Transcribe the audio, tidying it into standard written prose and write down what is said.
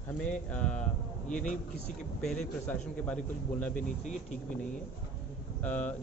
हमें ये नहीं किसी के पहले प्रशासन के बारे में कुछ बोलना भी नहीं चाहिए, ठीक भी नहीं है।